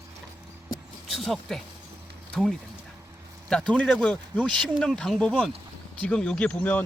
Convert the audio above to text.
추석 때 돈이 됩니다. 자, 돈이 되고요. 요 심는 방법은 지금 여기에 보면.